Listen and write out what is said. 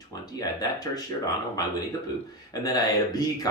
20. I had that shirt on over my Winnie the Pooh, and then I had a bee.